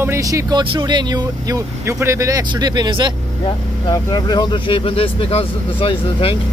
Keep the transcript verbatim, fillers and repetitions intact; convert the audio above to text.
How many sheep go through then? You you you put a bit of extra dip in, is it? Yeah, after every hundred sheep in this, because of the size of the tank.